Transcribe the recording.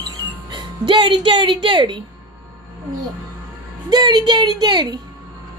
Dirty, dirty, dirty. Yeah. Dirty, dirty, dirty.